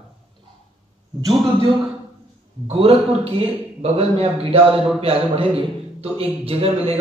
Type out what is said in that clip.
Jute उद्योग गोरखपुर के बगल में आप गीडा वाले रोड पे आगे बढ़ेंगे तो एक जगह मिलेगा।